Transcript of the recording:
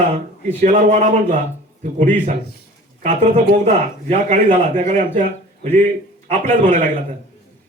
की शेलारवाडा म्हटला तर कोणीही सांग, कात्रजचा बोगदा ज्या काळी झाला त्या काळी आमच्या म्हणजे आपल्याच म्हणायला लागला आता.